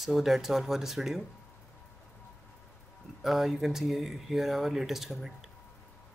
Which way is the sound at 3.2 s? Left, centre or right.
Centre.